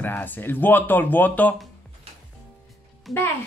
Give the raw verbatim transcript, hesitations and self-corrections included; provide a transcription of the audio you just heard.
Grazie. Il vuoto, il vuoto? Beh,